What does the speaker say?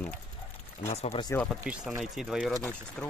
Нас попросила подписчица найти двоюродную сестру.